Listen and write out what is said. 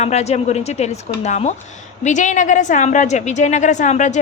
సామ్రాజ్యం గురించి తెలుసుకుందాము. విజయనగర సామ్రాజ్యం.